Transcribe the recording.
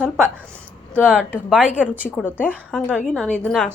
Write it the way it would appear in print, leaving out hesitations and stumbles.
ಸ್ವಲ್ಪ ಬಾಯಿಗೆ ರುಚಿ ಕೊಡುತ್ತೆ. ಹಾಗಾಗಿ ನಾನು ಇದನ್ನು.